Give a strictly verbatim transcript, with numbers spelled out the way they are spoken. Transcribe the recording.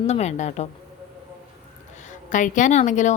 വേണ്ട കേട്ടോ. കഴിക്കാനാണെങ്കിലോ.